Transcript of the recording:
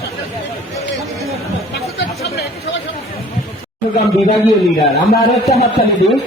চট্টগ্রাম বিভাগীয় লিডার। আমরা আরো একটা হাততালি দিই।